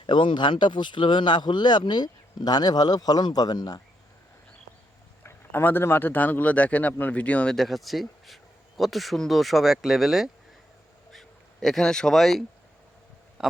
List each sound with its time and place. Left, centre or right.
0.3 s speech: left
5.2 s a man's voice: left
7.5 s speech: centre